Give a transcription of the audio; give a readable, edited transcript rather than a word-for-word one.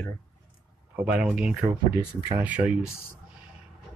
Hope I don't get in trouble for this. I'm trying to show you.